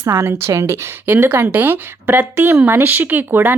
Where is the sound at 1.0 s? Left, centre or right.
Right.